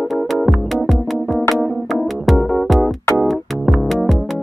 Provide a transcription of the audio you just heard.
(no speech)